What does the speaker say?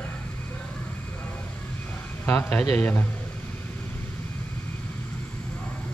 Đó, chảy gì vậy nè.